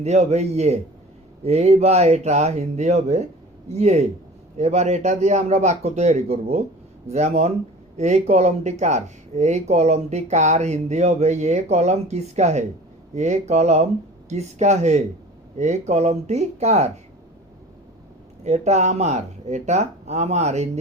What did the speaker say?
হবে ইয়ে। এই বা এটা হিন্দি হবে ইয়ে। এবার এটা দিয়ে আমরা বাক্য তৈরি করব। যেমন এই কলমটি কার? এই কলমটি কার হিন্দি হবে ये কলম কিসকা হে। এ কলম কিসকা হে। এই কলমটি কার? এটা আমার। এটা আমার হিন্দি।